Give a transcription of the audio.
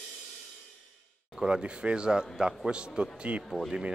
Con la difesa da questo tipo di